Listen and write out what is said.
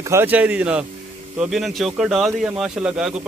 खल चाहिए जनाब। तो अभी इन्होंने चोकर डाल दिया माशाल्लाह गाय को।